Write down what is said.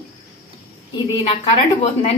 ఇది నాకు కరెంటు పోతుందని.